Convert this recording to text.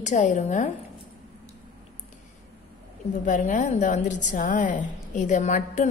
ஆயிருங்க. இப்போ பாருங்க, இந்த வந்துருச்சா. இதை மட்டும்.